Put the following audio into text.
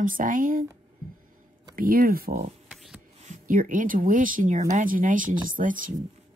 I'm saying? Beautiful. Your intuition, your imagination just lets you